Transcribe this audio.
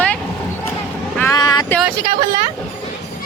हा, तेव्हाशी काय बोलला?